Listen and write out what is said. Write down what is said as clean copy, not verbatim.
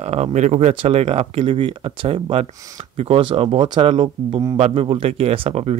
मेरे को भी अच्छा लगेगा, आपके लिए भी अच्छा है। बट because बहुत सारा लोग बाद में बोलते हैं कि ऐसा पपी।